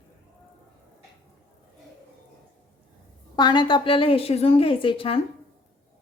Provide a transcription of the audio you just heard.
पाण्यात आपल्याला हे शिजून घ्यायचे छान.